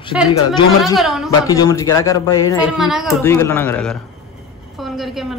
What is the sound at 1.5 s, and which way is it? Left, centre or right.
A man's voice, centre.